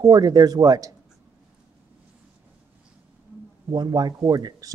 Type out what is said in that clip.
Coordinate, there's what? One y coordinate.